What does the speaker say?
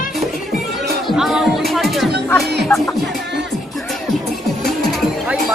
아우, 사기야. 아니.